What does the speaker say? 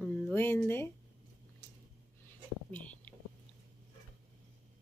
Un duende. Miren.